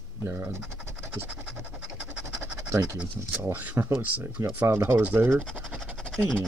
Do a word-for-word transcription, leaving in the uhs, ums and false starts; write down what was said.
Yeah, I just thank you. That's all I can really say. We got five dollars there. And